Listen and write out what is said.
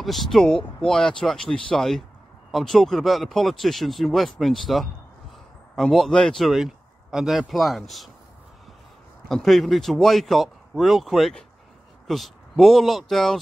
Distort what I had to actually say. I'm talking about the politicians in Westminster and what they're doing and their plans. And people need to wake up real quick, because more lockdowns.